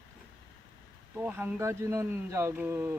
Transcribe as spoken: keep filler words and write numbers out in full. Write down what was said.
또 한 가지는 자 그.